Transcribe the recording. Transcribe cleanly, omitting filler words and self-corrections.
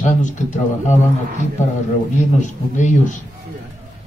Que trabajaban aquí para reunirnos con ellos.